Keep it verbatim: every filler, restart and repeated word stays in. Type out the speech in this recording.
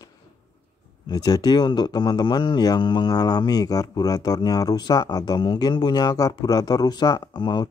Nah, jadi untuk teman-teman yang mengalami karburatornya rusak atau mungkin punya karburator rusak mau